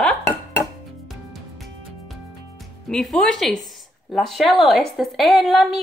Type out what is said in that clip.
Mi fuŝis! La ŝelo estas en la